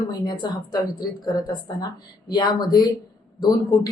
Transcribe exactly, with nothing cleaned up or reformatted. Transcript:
महिन्याचा हप्ता वितरित करत असताना यामध्ये दोन कोटी.